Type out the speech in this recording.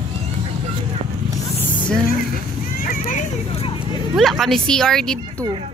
So, wala ka ni CR dito.